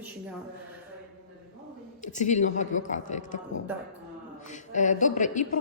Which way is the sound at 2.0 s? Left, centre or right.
Left.